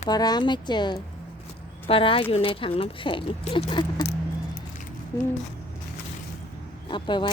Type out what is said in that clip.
ปลาร้าไม่เจอ ปลาร้าอยู่ในถังน้ำแข็ง เอาไปไว้